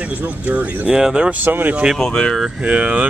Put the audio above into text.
It was real dirty. Yeah, there were so many people there. Yeah,